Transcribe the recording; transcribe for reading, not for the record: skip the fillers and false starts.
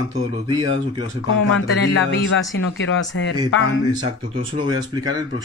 Todos los días o quiero hacer pan Cómo cada 3 días. mantenerla viva si no quiero hacer pan. Exacto, todo eso lo voy a explicar en el próximo.